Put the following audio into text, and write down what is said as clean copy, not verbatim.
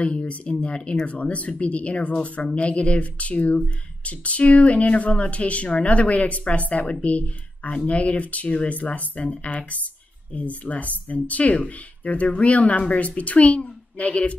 Values in that interval. And this would be the interval from negative 2 to 2 in interval notation, or another way to express that would be negative 2 is less than x is less than 2. They're the real numbers between negative